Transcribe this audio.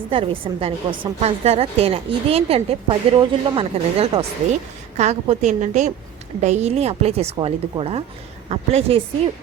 పంచదార వేసాం దానికోసం, పంచదార తేనె. ఇదేంటంటే 10 రోజుల్లో మనకు రిజల్ట్ వస్తుంది. కాకపోతే ఏంటంటే డైలీ అప్లై చేసుకోవాలి. ఇది కూడా అప్లై చేసి.